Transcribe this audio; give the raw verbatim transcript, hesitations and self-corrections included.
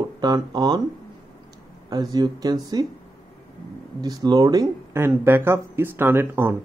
Turn on. As you can see, this loading and backup is turned on.